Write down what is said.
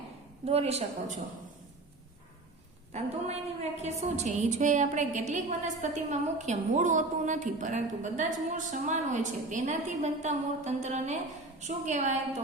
દોરી શકો છો. તંતુમયની વ્યાખ્યા શું છે એ જોઈએ આપણે. કેટલીક વનસ્પતિમાં મુખ્ય મૂળ હોતું નથી, પરંતુ બધા જ મૂળ સમાન હોય છે. તેનાથી બનતા મૂળ તંત્રને શું કહેવાય? તો